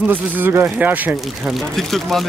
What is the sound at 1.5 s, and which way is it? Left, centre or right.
Speech, centre.